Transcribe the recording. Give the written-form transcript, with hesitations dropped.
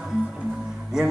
Bien.